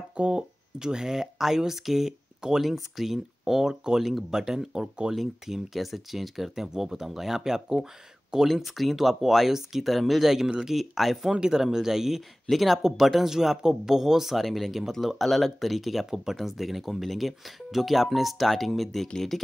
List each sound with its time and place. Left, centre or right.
0.2 s speech: centre
5.1 s speech: centre
11.3 s speech: centre